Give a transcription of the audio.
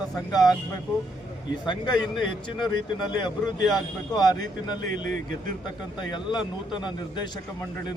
ಸಂಘ ಆಗಬೇಕು. ಈ ಸಂಘ ಇನ್ನೂ ಹೆಚ್ಚಿನ ರೀತಿಯಲ್ಲಿ ಅಭಿವೃದ್ಧಿ ಆಗಬೇಕು. ಆ ರೀತಿಯಲ್ಲಿ ಇಲ್ಲಿ ಗೆದ್ದಿರ್ತಕ್ಕಂಥ ಎಲ್ಲ ನೂತನ ನಿರ್ದೇಶಕ ಮಂಡಳಿ.